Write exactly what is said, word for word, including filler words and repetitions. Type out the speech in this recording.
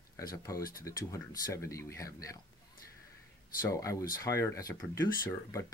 as opposed to the two hundred seventy we have now. So I was hired as a producer, but